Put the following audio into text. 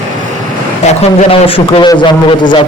এখন জানাবো শুক্রবার জন্মগত।